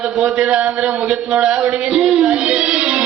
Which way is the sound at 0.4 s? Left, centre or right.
Right.